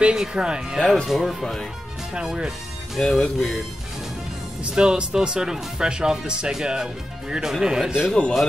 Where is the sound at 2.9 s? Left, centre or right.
Centre.